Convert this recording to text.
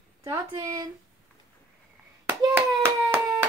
Dalton! Yay!